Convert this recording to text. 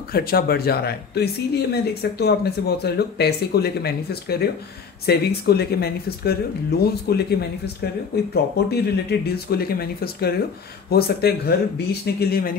खर्चा बढ़ जा रहा है। तो इसीलिए मैं देख सकता हूँ आप में से बहुत सारे लोग पैसे को लेकर मैनिफेस्ट कर रहे हो, सेविंग्स को लेकर मैनिफेस्ट कर रहे हो, लोन्स को लेकर मैनिफेस्ट कर रहे हो, कोई property related deals को लेकर मैनिफेस्ट कर रहे हो, हो सकता है घर बेचने के लिए।